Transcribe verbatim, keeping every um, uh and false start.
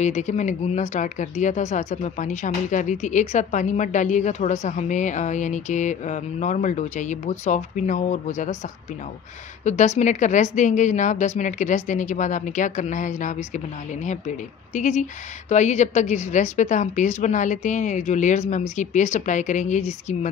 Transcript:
ये देखिए मैंने गूंदना स्टार्ट कर दिया था, साथ साथ मैं पानी शामिल कर रही थी। एक साथ पानी मत डालिएगा, थोड़ा सा हमें यानी कि नॉर्मल डो चाहिए, बहुत सॉफ्ट भी ना हो और बहुत ज़्यादा सख्त भी ना हो। तो दस मिनट का रेस्ट देंगे जनाब। दस मिनट के रेस्ट देने के बाद आपने क्या करना है जनाब, इसके बना लेने हैं पेड़े, ठीक है जी। तो आइए जब तक इस रेस्ट पे था हम पेस्ट बना लेते हैं। जो लेयर्स में हम इसकी पेस्ट अप्लाई करेंगे, जिसकी।